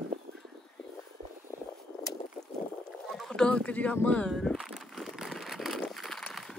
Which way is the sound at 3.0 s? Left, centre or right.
Centre.